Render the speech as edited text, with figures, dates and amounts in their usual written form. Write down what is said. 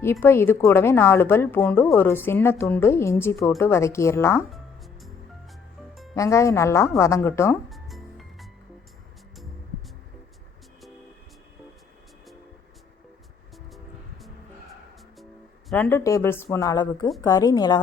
இப்போ இது கூடவே 4 பல் பூண்டு, ஒரு சின்ன துண்டு இஞ்சி போட்டு வதக்கிடலாம். வெங்காயம் நல்லா வதங்கட்டும். 2 டேபிள் ஸ்பூன் அளவுக்கு கறி மிளகாய்.